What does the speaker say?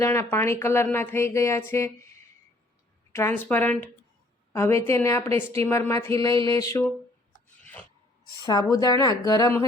પાણી કલરના થઈ ગયા છે, ટ્રાન્સપરન્ટ. હવે તેને આપણે સ્ટીમરમાંથી લઈ લેશું. સાબુદાણા ગરમ.